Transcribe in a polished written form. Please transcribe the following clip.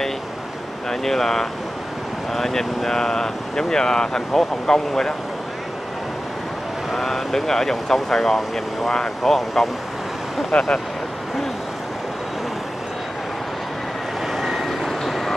Như là nhìn giống như là thành phố Hồng Kông vậy đó. Đứng ở dòng sông Sài Gòn nhìn qua thành phố Hồng Kông.